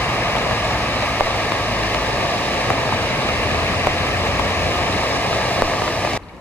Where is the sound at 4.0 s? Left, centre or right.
Left.